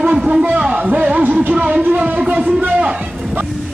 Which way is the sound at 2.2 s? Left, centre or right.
Right.